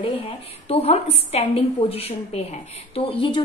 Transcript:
हैं तो हम स्टैंडिंग पोजीशन पे हैं। तो ये जो